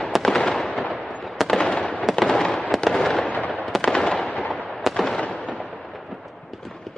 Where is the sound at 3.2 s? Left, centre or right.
Left.